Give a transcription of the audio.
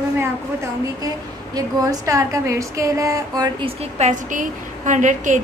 मैं आपको बताऊंगी कि ये गोल्ड स्टार का वेट स्केल है और इसकी कैपेसिटी 100 kg।